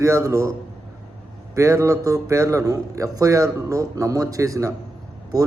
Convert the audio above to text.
ఫిర్యాదులో పేర్లను ఎఫ్ఐఆర్లో నమోదు చేసిన.